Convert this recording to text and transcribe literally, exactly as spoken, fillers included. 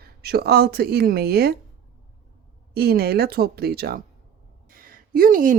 Şu altı ilmeği iğneyle toplayacağım. Yün iğne.